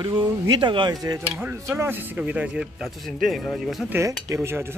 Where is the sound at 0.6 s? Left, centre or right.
Right.